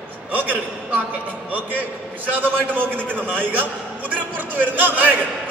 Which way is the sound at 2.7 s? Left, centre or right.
Right.